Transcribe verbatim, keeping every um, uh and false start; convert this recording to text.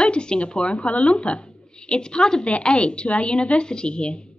To Singapore and Kuala Lumpur. It's part of their aid to our university here.